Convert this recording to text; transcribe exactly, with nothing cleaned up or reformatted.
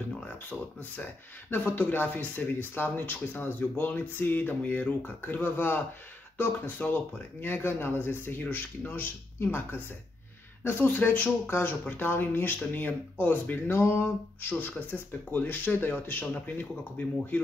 Je apsolutno sve. Na fotografiji se vidi slavnič koji se nalazi u bolnici, da mu je ruka krvava, dok na stolu pored njega nalaze se hiruški nož i makaze. Na svu sreću, kažu portali, ništa nije ozbiljno. Šuška se, spekuliše da je otišao na kliniku kako bi mu